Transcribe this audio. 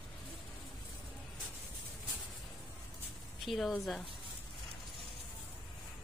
Firoza.